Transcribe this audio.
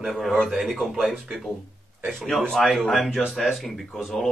Never heard any complaints. People actually No, I'm just asking because all